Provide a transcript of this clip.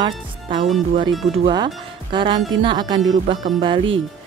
Tahun 2002, karantina akan dirubah kembali.